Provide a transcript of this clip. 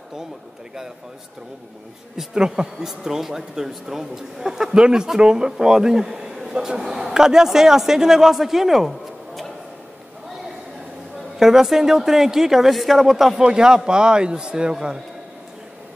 Estômago, tá ligado? Ela fala estrombo, mano. Estrombo. Estrombo, ai que dor no estrombo. Dor no estrombo é foda, hein? Cadê acende? Acende o negócio aqui, meu. Quero ver acender o trem aqui, quero ver se os caras botar fogo aqui. Rapaz do céu, cara.